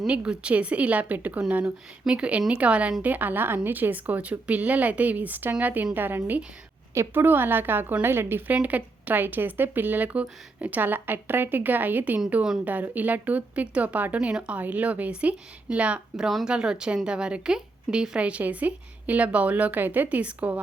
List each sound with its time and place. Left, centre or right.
0.1 s a woman's voice: centre
16.1 s a woman's voice: centre